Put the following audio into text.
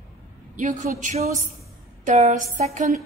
You could choose the second